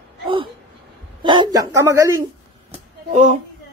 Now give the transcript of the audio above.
Oh. Yan, diyan ka magaling. Oh.